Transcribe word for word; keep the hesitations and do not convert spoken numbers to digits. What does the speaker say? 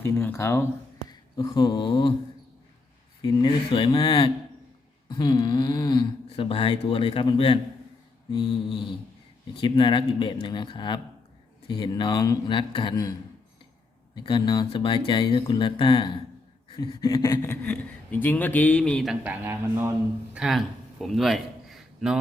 ฟินของเขา โอ้โห ฟินนี่สวยมาก อื้อหือสบายตัวเลยครับเพื่อนๆ นี่เป็นคลิปน่ารักอีกแบบหนึ่งนะครับ ที่เห็นน้องรักกัน แล้วก็นอนสบายใจด้วยคุณลาต้า จริงๆ เมื่อกี้มีต่างๆอ่ะมันนอนข้างผมด้วย นอน